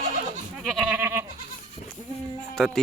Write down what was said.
Ito.